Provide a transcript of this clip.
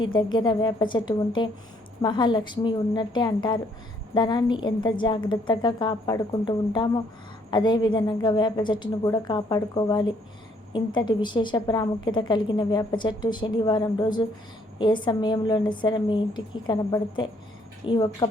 దగ్గర వేప చెట్టు ఉంటే మహాలక్ష్మి ఉన్నట్టే అంటారు. ధనాన్ని ఎంత జాగ్రత్తగా కాపాడుకుంటూ ఉంటామో అదే విధంగా వేప చెట్టును కూడా కాపాడుకోవాలి. ఇంతటి విశేష ప్రాముఖ్యత కలిగిన వేప చెట్టు శనివారం రోజు ఏ సమయంలోనైనా సరే మీ ఇంటికి కనబడితే ఈ ఒక్క.